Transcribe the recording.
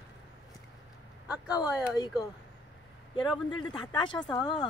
아까워요 이거. 여러분들도 다 따셔서.